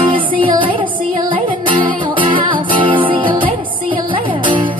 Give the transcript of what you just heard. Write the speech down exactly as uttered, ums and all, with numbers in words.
You, see you later, see you later now. I'll see you, see you later, see you later.